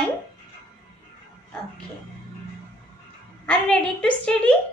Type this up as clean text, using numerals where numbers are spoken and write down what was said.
Okay. Are you ready to study?